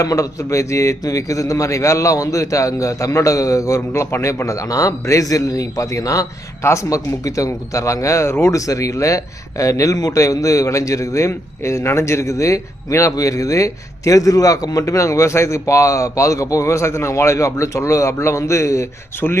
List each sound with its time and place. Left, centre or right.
0.0 s a man's voice: left
3.8 s a man's voice: left
19.1 s speech: left